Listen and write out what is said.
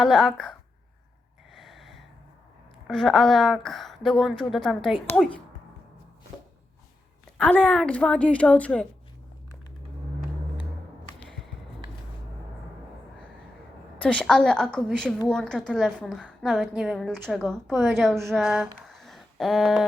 Aleak. Że Aleak dołączył do tamtej. Oj! Aleak 23. Coś Aleakowi się wyłącza telefon. Nawet nie wiem dlaczego. Powiedział, że.